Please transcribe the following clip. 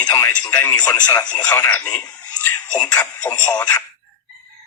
ทำไมถึงได้มีคนสนับสนุนเขาขนาดนี้ ผมขอถาม